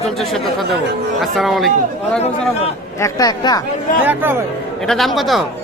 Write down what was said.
চলছে সে তথ্য দেবো। আসসালামু আলাইকুম। ওয়ালাইকুম সালাম ভাই। একটা একটা একটা ভাই। এটা দাম কত?